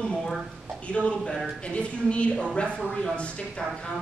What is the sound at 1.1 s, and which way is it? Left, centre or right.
Speech, centre.